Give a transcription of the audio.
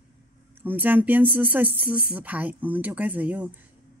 我们这样编织40排，我们就开始又。